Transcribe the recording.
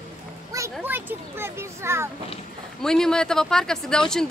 Ой, котик пробежал. Мы мимо этого парка всегда очень